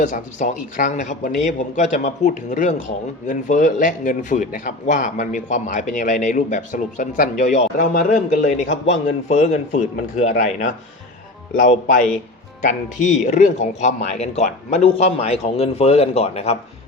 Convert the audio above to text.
32 อีกครั้งนะครับ วันนี้ผมก็จะมาพูดถึงเรื่องของเงินเฟ้อและเงินฝืดนะครับ ว่ามันมีความหมายเป็นอย่างไรในรูปแบบสรุปสั้นๆ ย่อๆ เรามาเริ่มกันเลยนะครับว่าเงินเฟ้อเงินฝืดมันคืออะไรนะ เราไปกันที่เรื่องของความหมายกันก่อน มาดูความหมายของเงินเฟ้อกันก่อนนะครับ